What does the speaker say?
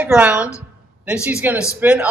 The ground. Then she's going to spin